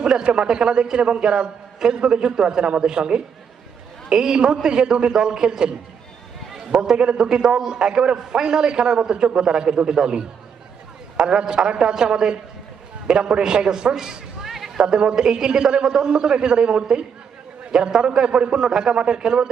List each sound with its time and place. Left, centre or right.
0.1 s a man's voice: right
1.2 s a man's voice: right
6.9 s a man's voice: right
7.2 s a man's voice: right
14.4 s a sound: centre
14.8 s a man's voice: right